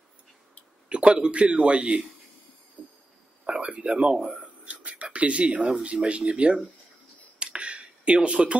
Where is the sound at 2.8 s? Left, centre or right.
Left.